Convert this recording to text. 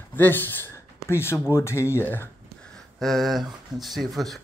This piece of wood here, let's see if I